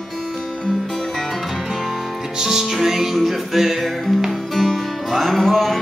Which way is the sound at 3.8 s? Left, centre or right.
Centre.